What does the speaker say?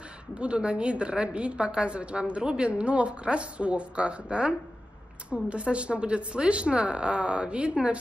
Буду на ней дробить, показывать вам дроби, но в кроссовках, да. Достаточно будет слышно, видно.